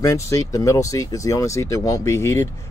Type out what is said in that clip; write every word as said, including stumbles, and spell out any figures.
Bench seat, the middle seat is the only seat that won't be heated.